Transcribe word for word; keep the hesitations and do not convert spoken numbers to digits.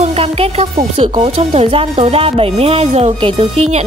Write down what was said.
Cam kết khắc phục sự cố trong thời gian tối đa bảy mươi hai giờ kể từ khi nhận.